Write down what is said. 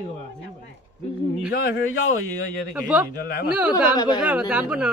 这个吧，你要是要一个也得给你，这来吧。那咱不是，咱不能。